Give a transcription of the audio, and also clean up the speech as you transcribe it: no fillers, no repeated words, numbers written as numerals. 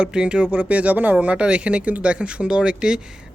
প্রিন্টের উপরে পেয়ে যাবেন। আর ওনাটার এখানে কিন্তু দেখেন সুন্দর একটি